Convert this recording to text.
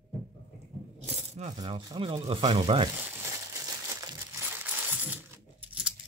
Nothing else. I'm going on to the final bag.